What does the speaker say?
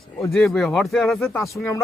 যে হর্স আছে তার সঙ্গে আমরা।